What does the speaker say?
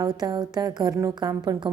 આવતા આવતા ઘરનું કામ પણ.